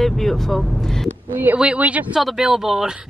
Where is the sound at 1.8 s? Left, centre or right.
Right.